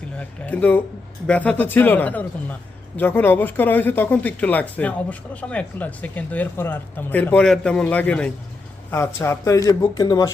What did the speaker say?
কিন্তু ব্যথা তো ছিল না। ওরকম না। যখন অবশ করা হয়েছে তখন তো একটু লাগছে। হ্যাঁ, অবশ করার সময় একটু লাগছে, কিন্তু এরপর আর তেমন এরপরে আর তেমন লাগে নাই। আচ্ছা, আপনার এই যে বুক কিন্তু।